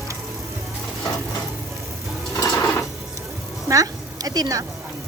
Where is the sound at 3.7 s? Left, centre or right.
Right.